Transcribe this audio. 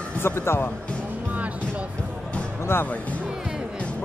Zapytała. No masz los. No dawaj. Nie wiem.